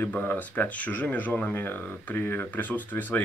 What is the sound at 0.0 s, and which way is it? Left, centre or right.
Speech, left.